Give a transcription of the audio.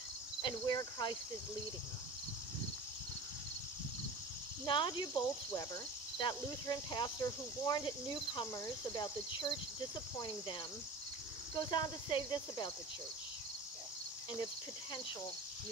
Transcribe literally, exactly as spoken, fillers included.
And where Christ is leading us. Nadia Bolz-Weber, that Lutheran pastor who warned newcomers about the church disappointing them, goes on to say this about the church and its potential.